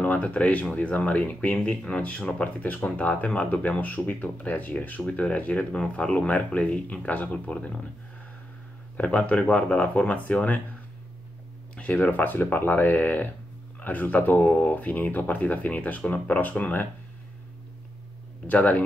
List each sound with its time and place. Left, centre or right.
0.0 s speech: left
8.9 s speech: left
11.7 s speech: left
18.5 s speech: left